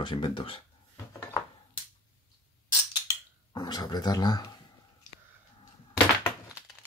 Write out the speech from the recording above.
Los inventos. Vamos a apretarla.